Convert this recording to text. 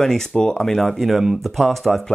Any sport. I mean, you know, in the past I've played.